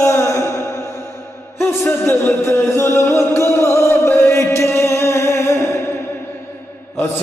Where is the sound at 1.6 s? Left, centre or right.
Left.